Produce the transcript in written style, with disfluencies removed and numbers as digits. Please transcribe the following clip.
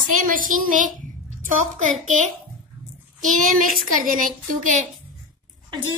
इसे मशीन में चॉप करके इन्हें मिक्स कर देना है, क्योंकि।